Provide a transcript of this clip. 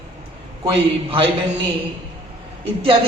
કોઈ ભાઈ બહેનની ઇત્યાદિ.